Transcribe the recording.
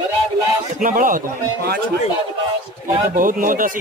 इतना बड़ा होता है? 5। ये तो बहुत 9-10।